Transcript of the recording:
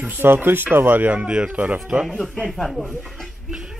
Satış da var yani diğer tarafta. Yok, gel Fatma.